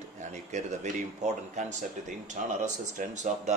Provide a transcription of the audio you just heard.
And you get the very important concept, the internal resistance of the